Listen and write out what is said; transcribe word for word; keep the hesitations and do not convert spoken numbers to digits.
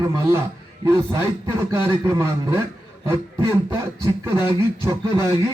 ಅಲ್ಲ, ಇದು ಸಾಹಿತ್ಯದ ಕಾರ್ಯಕ್ರಮ. ಅಂದ್ರೆ ಅತ್ಯಂತ ಚಿಕ್ಕದಾಗಿ, ಚೊಕ್ಕದಾಗಿ.